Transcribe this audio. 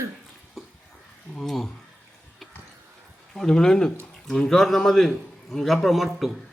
അടിപൊളിയുണ്ട്. എനിക്ക് ഒരെണ്ണം മതി, എനിക്ക് അപ്പുറം മട്ടും.